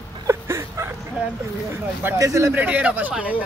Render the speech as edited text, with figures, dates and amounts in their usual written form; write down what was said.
Birthday celebrate చేయరా first.